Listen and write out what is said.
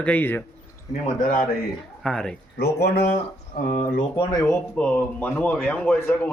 કઈ છે? એની મધર આ રહી. હા રહી. લોકોને એવો મનમાં વહેમ હોય છે કે.